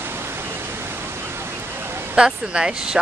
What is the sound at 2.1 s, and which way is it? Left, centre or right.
Speech, centre.